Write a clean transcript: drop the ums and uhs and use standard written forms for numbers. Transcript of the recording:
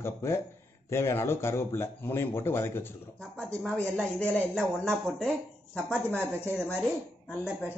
Cup, தேவையான அளவு கருவேப்பிலை மூணையும் போட்டு வதக்கி வச்சுருக்கிறோம். சப்பாத்தி மாவு எல்லாம் இதையெல்லாம் எல்லாம் ஒன்றா போட்டு சப்பாத்தி மாவு பிசைகிற மாதிரி நல்லா.